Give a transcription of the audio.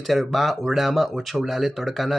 ત્યારે બા ઓરડામાં ઓચ્છવલાલે તડકાના.